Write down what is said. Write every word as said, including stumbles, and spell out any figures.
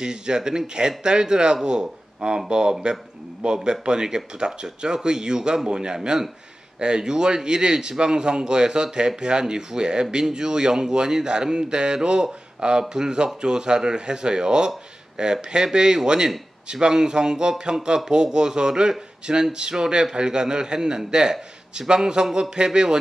지지자들은 개딸들하고 어 뭐 몇, 뭐 몇 번 이렇게 부닥쳤죠. 그 이유가 뭐냐면 유월 일일 지방선거에서 대패한 이후에 민주연구원이 나름대로 분석조사를 해서요. 패배의 원인, 지방선거 평가 보고서를 지난 칠월에 발간을 했는데 지방선거 패배 원인